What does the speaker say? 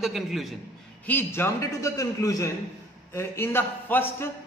The conclusion. He jumped to the conclusion in the first.